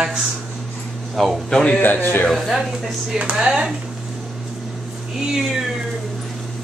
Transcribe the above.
Oh, don't eat that shoe. Don't eat the shoe, bug. Ew.